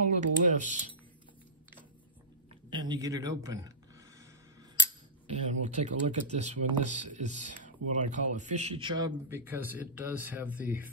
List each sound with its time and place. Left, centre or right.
0.2 s typing: right
2.7 s speech: centre
5.2 s speech: right; by 10.9 s centre